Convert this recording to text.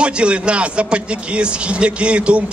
Поділи на западняки, східняки і тому.